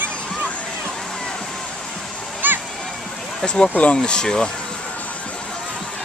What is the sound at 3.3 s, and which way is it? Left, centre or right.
Speech, centre.